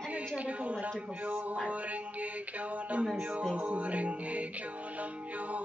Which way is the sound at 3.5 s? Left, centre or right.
Right.